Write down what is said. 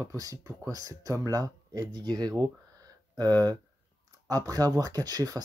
Pas possible pourquoi cet homme-là, Eddie Guerrero, après avoir catché face